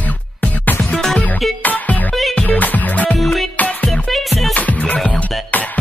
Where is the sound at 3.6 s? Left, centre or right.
Left.